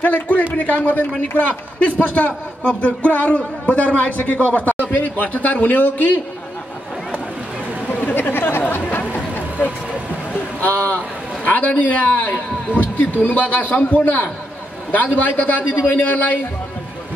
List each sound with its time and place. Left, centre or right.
0.0 s a man's voice: left
7.9 s a sound: left
8.2 s chatter: left
10.6 s a man's voice: left
15.3 s a man's voice: left